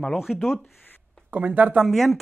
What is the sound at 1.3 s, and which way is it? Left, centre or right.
Speech, right.